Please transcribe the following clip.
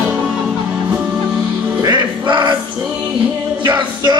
If I just.